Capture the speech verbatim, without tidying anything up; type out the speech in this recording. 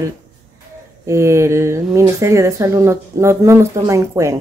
El Ministerio de Salud no, no, no nos toma en cuenta.